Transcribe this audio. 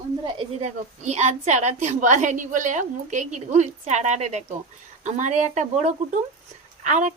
বন্ধুরা এই যে দেখো, পেঁয়াজ ছাড়াতে পারেনি বলে মুখে কিরকম ছাড়ারে দেখো। আমার এই একটা বড় কুটুম আর।